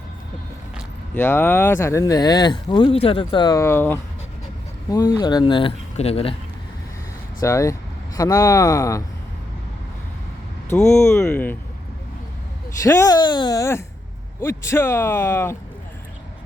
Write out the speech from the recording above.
야, 잘했네. 어이구, 잘했다. 어이구, 잘했네. 그래, 그래. 자, 하나, 둘, 셋! 우차!